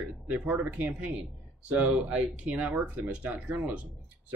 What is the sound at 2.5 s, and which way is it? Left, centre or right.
Speech, centre.